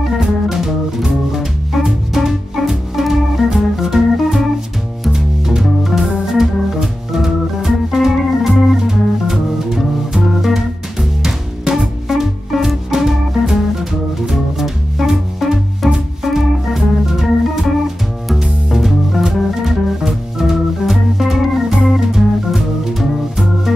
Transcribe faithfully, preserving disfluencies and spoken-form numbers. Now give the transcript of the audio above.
(no speech)